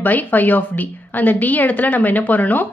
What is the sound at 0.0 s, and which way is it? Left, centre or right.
A woman's voice, left.